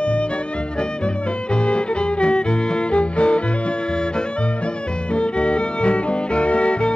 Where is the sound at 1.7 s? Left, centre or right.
Left.